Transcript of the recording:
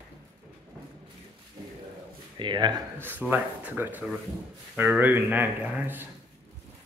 Yeah, it's left to go to Maroon now, guys.